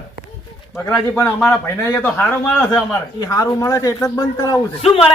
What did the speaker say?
બકરાજી, પણ અમારા ભાઈને એ તો સારો માણસ છે અમારે. એ સારું મળે છે એટલે જ બંધ કરાવવું છે. શું મળે?